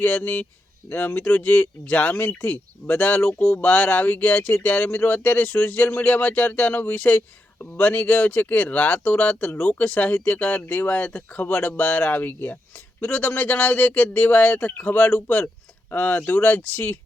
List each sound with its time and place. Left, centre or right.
0.0 s speech: left